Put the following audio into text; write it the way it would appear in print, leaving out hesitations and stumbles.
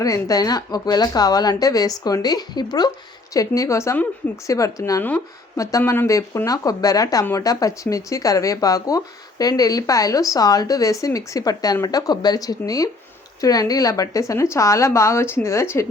ఎంతైనా ఒకవేళ కావాలంటే వేసుకోండి. ఇప్పుడు చట్నీ కోసం మిక్సీ పడుతున్నాను. మొత్తం మనం వేపుకున్న కొబ్బరి, టమోటా, పచ్చిమిర్చి, కరివేపాకు, 2 ఎల్లిపాయలు, సాల్ట్ వేసి మిక్సీ పట్టాను అనమాట కొబ్బరి చట్నీ. చూడండి ఇలా పట్టేసాను. చాలా బాగా వచ్చింది కదా చట్నీ.